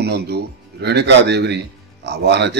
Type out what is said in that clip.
నందు రేణుకాదేవిని ఆవాహన.